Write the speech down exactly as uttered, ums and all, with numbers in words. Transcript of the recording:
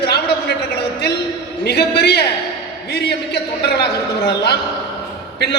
திராவிட முன்னேற்ற கழகத்தில் மிகப்பெரிய வீரியமிக்க தொண்டர்களாக இருந்தவர்களெல்லாம்.